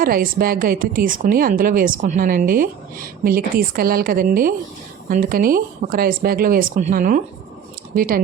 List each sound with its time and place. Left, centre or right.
0.0 s a woman's voice: right